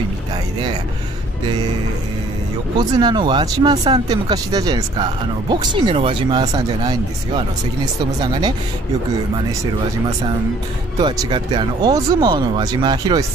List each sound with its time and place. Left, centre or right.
2.8 s speech: centre
11.0 s speech: centre